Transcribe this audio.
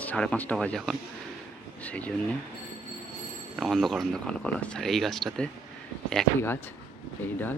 5:30 বাজে এখন, সেই জন্যে অন্ধকার অন্ধকার কালো কালো আসছে। আর এই গাছটাতে একই গাছ, এই ডাল।